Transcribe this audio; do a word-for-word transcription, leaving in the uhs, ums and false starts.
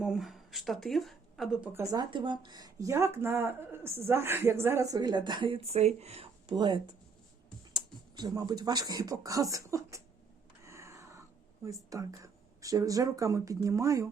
Штатив, аби показати вам, як, на, як зараз виглядає цей плед. Вже, мабуть, важко і показувати. Ось так. Вже, вже руками піднімаю.